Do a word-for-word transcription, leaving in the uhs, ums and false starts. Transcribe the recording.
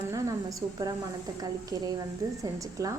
நம்ம சூப்பராக மணத்தக்காளி கீரை வந்து செஞ்சுக்கலாம்.